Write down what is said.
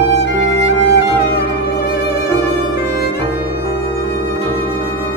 (no speech)